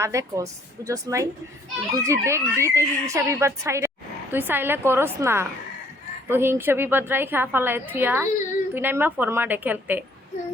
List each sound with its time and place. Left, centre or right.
0.0 s a woman's voice: centre